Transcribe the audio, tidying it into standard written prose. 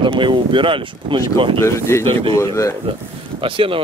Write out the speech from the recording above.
Мы его убирали, чтобы оно не погнило. Дождей не было, да. А сено.